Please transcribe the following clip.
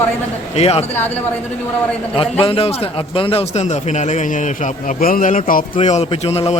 പറയുന്നുണ്ട്, കൂടുതൽ ആദില പറയുന്നുണ്ട്, നൂറ പറയുന്നുണ്ട്. അക്ബറിന്റെ അവസ്ഥ എന്താ ഫിനാലെ കഴിഞ്ഞ ശേഷം? അക്ബർ എന്തായാലും ടോപ്പ് 3 ഉറപ്പിച്ചു എന്നുള്ള.